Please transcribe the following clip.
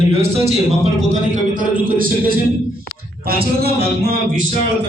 વ્યવસ્થા છે, એમાં પણ પોતાની કવિતા રજૂ કરી શકે છે. પાછળના ભાગમાં વિશાળ.